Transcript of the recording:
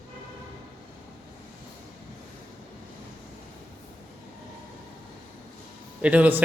এটা হলো।